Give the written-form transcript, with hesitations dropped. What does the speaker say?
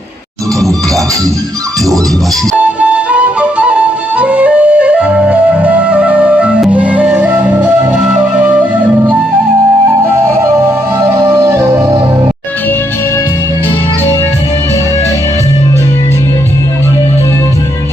তম প্রাচীন অধিবাসী।